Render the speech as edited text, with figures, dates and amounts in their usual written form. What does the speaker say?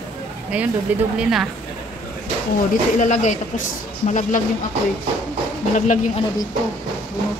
Ngayon, doble-doble na. Oh, dito ilalagay. Tapos, malaglag yung apoy. Malaglag yung ano dito. Bunot.